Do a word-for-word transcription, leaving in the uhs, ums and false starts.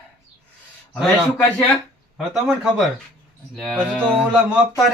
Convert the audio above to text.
હવે શું કરશે? હવે તમને ખબર. એટલે હજુ તો ઓલા માપતા.